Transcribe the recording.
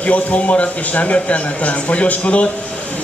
Aki otthon maradt és nem jött el, mert talán fogyoskodott.